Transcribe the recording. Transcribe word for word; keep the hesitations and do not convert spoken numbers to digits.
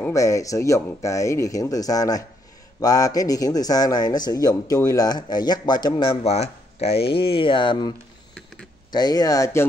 Về sử dụng cái điều khiển từ xa này. Và cái điều khiển từ xa này nó sử dụng chui là jack ba chấm năm và cái um, cái chân.